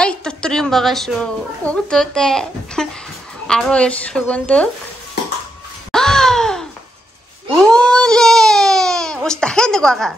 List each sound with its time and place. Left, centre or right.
0.0 s a woman's voice: centre
5.9 s a sound: centre
7.6 s baby cry: centre